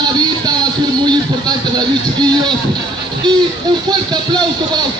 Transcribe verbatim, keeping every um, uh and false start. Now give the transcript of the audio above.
Vida va a ser muy importante para mí, chiquillos. Y un fuerte aplauso para ustedes.